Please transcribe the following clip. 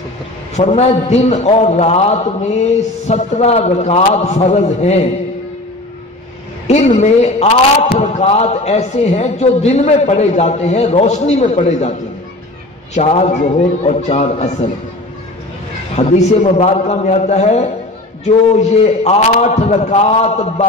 फरमाया दिन और रात में 17 रकात फर्ज हैं, इनमें 8 रकात ऐसे हैं जो दिन में पढ़े जाते हैं, रोशनी में पढ़े जाते हैं, 4 ज़ोहर और 4 असर। हदीस मुबारक में आता है जो ये 8 रकात।